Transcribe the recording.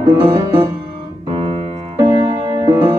(no speech)